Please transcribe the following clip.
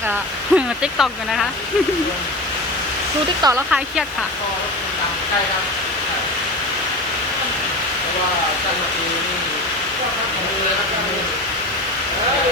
TikTok อยู่นะคะ ดู TikTok แล้วคลายเครียดค่ะ ใช่ครับ เพราะว่าช่างมาตีนี่ มือนะครับมือ